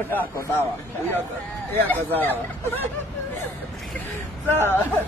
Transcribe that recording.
Ako sawa. Huyo ako sawa. Sawa.